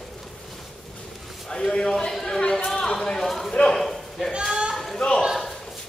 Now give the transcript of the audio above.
あ、いいよいいよ。いいよいいよ。いいよ。